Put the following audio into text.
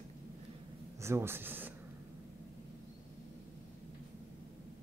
06.